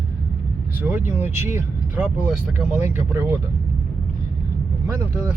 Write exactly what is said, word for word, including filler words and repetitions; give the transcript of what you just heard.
Сьогодні вночі трапилась така маленька пригода. В мене в телефоні.